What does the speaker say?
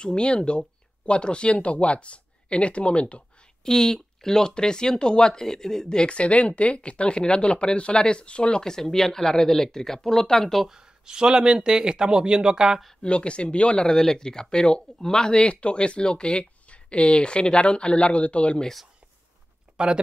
Consumiendo 400 watts en este momento. Y los 300 watts de excedente que están generando los paneles solares son los que se envían a la red eléctrica. Por lo tanto, solamente estamos viendo acá lo que se envió a la red eléctrica, pero más de esto es lo que generaron a lo largo de todo el mes. Para